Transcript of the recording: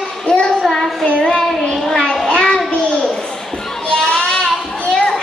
You must be wearing like Elvis. Yes, you.